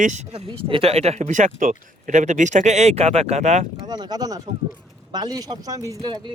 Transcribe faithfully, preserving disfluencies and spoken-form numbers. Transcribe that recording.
বিষ, এটা এটা বিষাক্ত, এটা ভিতরে বিষ থাকে। এই কাদা কাদা। কাদা না, কাদা না, শক্ত বালি সবসময় ভিজলে রাখলে।